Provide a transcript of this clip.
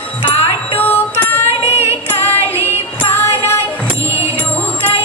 പാട്ടുപാടി കളിപ്പാനായി ഇരു.